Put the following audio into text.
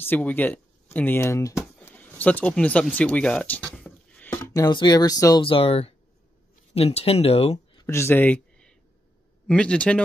See what we get in the end. So let's open this up and see what we got. Now, so we have ourselves our Nintendo, which is a Nintendo.